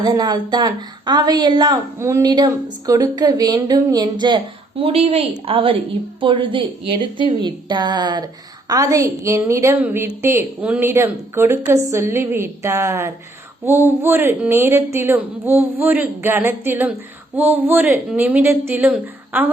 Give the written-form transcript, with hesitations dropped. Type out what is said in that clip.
அதனால்தான் அவையெல்லாம் உன்னிடம் கொடுக்க வேண்டும் என்ற முடிவை அவர் இப்பொழுது எடுத்து விட்டார். அதை என்னிடம் விட்டே உன்னிடம் கொடுக்க சொல்லிவிட்டார். ஒவ்வொரு நேரத்திலும், ஒவ்வொரு கணத்திலும், ஒவ்வொரு நிமிடத்திலும்.